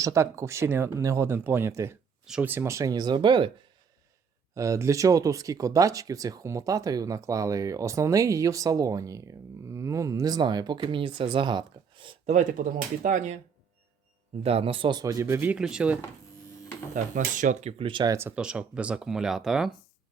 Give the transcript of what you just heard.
Що так взагалі не годен поняти, що в цій машині зробили. Для чого тут скільки датчиків цих комутаторів наклали? Основний її в салоні. Ну, не знаю, поки мені це загадка. Давайте подамо питання. Да, насос вроді би виключили. Так, у нас щётки включається то, що без акумулятора.